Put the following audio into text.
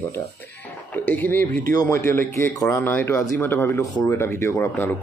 কথা। তো এইখিনি ভিডিঅ' মই এতিয়ালৈকে কৰা নাই। তো আজি মই এটা ভাবিলোঁ সৰু এটা ভিডিঅ' কৰোঁ আপোনালোক।